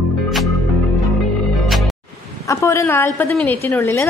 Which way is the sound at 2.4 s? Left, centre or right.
Centre.